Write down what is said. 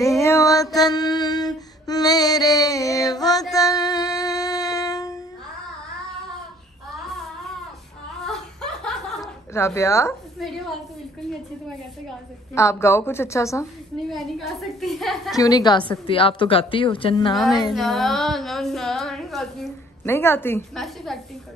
वतन मेरे वतन। राबिया, मेरी आवाज तो बिल्कुल नहीं अच्छी, तो मैं कैसे गा सकती हूँ? आप गाओ कुछ अच्छा सा। नहीं, मैं नहीं गा सकती। क्यों नहीं गा सकती? आप तो गाती हो। चन्ना में। No, no, no, नहीं गाती। नहीं गाती? मैं सिर्फ एक्टिंग।